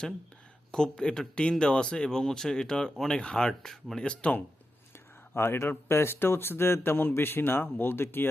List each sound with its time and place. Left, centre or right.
0.7 s speech: centre
5.3 s speech: left